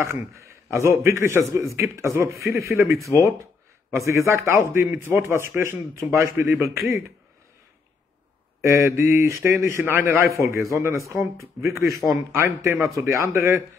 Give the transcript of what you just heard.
Sachen. Also wirklich, es gibt also viele, viele Mitzvot, was wie gesagt, auch die Mitzvot, was sprechen zum Beispiel über Krieg, die stehen nicht in einer Reihenfolge, sondern es kommt wirklich von einem Thema zu der anderen.